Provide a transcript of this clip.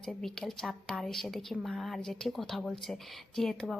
বিকেল 4টা। আর এসে দেখি মা আর জেঠি কথা বলছে, যেহেতু বাবা।